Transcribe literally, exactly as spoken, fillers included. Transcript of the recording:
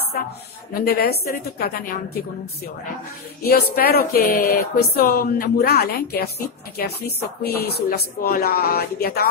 Non deve essere toccata neanche con un fiore. Io spero che questo murale che è, affi- che è affisso qui sulla scuola di Via